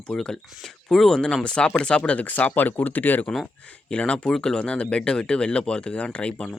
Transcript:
புழுக்கள். புழு வந்து நம்ம சாப்பிட சாப்பிட அதுக்கு சாப்பாடு கொடுத்துட்டே இருக்கணும். இல்லைனா புழுக்கள் வந்து அந்த பெட்டை விட்டு வெளில போகிறதுக்கு தான் ட்ரை பண்ணும்.